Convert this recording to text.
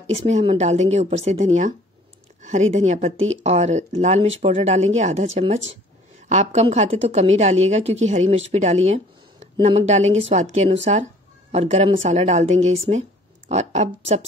इसमें हम डाल देंगे ऊपर से धनिया, हरी धनिया पत्ती और लाल मिर्च पाउडर डालेंगे आधा चम्मच। आप कम खाते तो कम ही डालिएगा क्योंकि हरी मिर्च भी डाली है। नमक डालेंगे स्वाद के अनुसार और गरम मसाला डाल देंगे इसमें। और अब सबसे